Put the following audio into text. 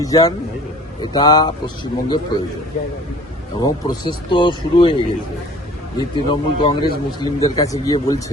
অভিযান এটা পশ্চিমবঙ্গে প্রয়োজন এবং প্রসেস তো শুরু হয়ে গেছে। যে তৃণমূল কংগ্রেস মুসলিমদের কাছে গিয়ে বলছে।